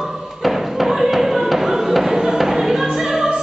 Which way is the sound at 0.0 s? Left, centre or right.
Centre.